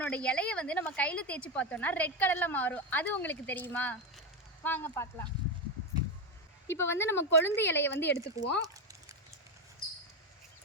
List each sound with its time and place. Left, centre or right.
0.0 s a woman's voice: centre
6.7 s speech: centre
7.9 s speech: left
8.6 s a sound: centre